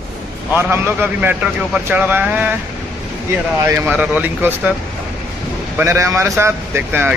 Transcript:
और हम लोग अभी मेट्रो के ऊपर चढ़ रहे हैं। ये रहा है हमारा रोलिंग कोस्टर। बने रहे हमारे साथ, देखते हैं आगे।